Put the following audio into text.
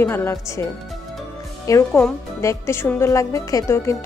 ভালো লাগছে। এরকম দেখতে সুন্দর লাগবে, খেতেও কিন্তু।